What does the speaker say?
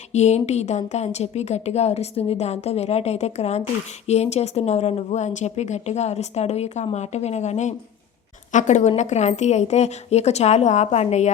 ఏంటి ఇదంతా అని చెప్పి గట్టిగా అరుస్తుంది. దాంతో విరాట్ అయితే క్రాంతి ఏం చేస్తున్నావురా నువ్వు అని చెప్పి గట్టిగా అరుస్తాడు. ఇక ఆ మాట వినగానే అక్కడ ఉన్న క్రాంతి అయితే ఇక చాలు ఆపు అన్నయ్య.